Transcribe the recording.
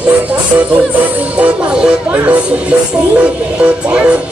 Stop.